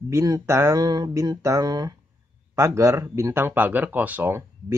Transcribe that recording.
Bintang bintang pagar bintang pagar kosong.